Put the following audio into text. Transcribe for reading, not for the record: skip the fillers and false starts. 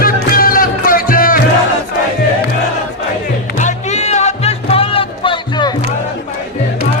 मिळालंच पाहिजे. आरटीई आदेश पाळलाच पाहिजे.